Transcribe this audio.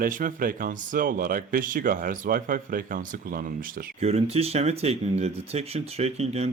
Haberleşme frekansı olarak 5 GHz Wi-Fi frekansı kullanılmıştır. Görüntü işleme tekniğinde Detection, Tracking and